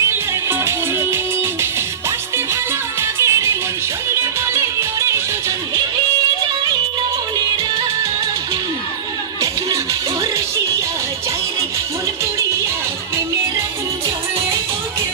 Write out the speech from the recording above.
লয় ফাগুন। বাসতে ভালো লাগে রে মন, সঙ্গে বলে ওরে সুজন, নিভিয়ে যায় না মনের আগুন। দেখ না ও রসিয়া, যাই রে মন পুড়িয়া, প্রেমের আগুন জ্বলে বুকে।